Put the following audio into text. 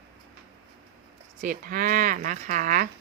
75นะคะ